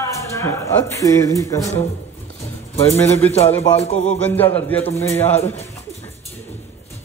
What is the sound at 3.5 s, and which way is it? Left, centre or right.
Music, centre.